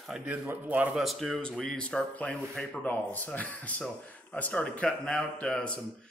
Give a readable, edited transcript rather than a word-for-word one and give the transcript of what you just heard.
I did what a lot of us do, is we start playing with paper dolls. So I started cutting out some